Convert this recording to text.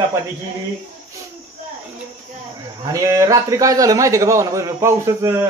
चपाती केली. आणि रात्री काय झालं माहितीये का भावानं बहिणींनो, पाऊसच.